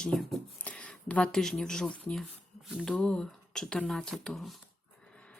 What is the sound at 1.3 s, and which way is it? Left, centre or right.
Speech, centre.